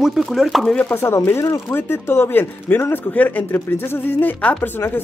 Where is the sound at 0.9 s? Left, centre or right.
Left.